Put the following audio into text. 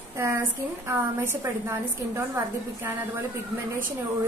Skin മെച്ചപ്പെടുത്താൻ, skin tone വർദ്ധിപ്പിക്കാൻ, അതുപോലെ പിഗ്മെന്റേഷൻ.